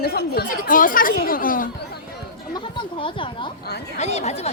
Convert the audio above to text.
3분. 어, 45분. 어. 엄마 한 번 더 하지 않아? 아니, 마지막.